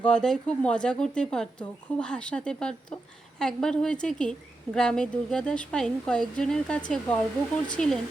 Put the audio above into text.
গদাই খুব মজা করতে পারতো, খুব হাসাতে পারতো। একবার হয়েছে কি, গ্রামে দুর্গাদাস পাইন কয়েকজনের কাছে গর্ব করছিলেন।